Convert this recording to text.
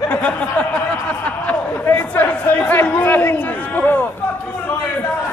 It's a spectator sport.